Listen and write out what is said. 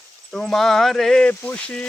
তোমারে পুষি।